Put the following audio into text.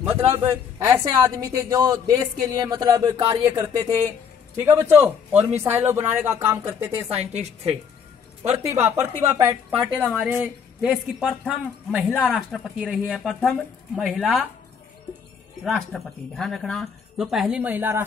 मतलब ऐसे आदमी थे जो देश के लिए मतलब कार्य करते थे, ठीक है बच्चों, और मिसाइलों बनाने का काम करते थे, साइंटिस्ट थे। प्रतिभा पाटिल हमारे देश की प्रथम महिला राष्ट्रपति रही है, प्रथम महिला राष्ट्रपति, ध्यान रखना, जो पहली महिला।